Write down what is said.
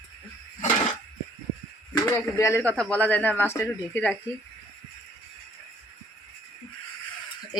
একটু বিড়ালের কথা বলা যায় না, মাছটা একটু ঢেকে রাখি।